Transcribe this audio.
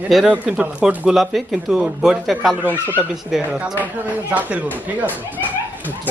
এরও কিন্তু ঠোঁট গোলাপি, কিন্তু বডিটা কালোর অংশটা বেশি দেখা যাচ্ছে। কালো অংশ জাতের গরু, ঠিক আছে।